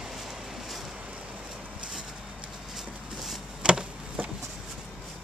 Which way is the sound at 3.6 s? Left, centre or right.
Centre.